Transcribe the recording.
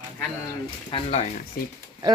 1,150.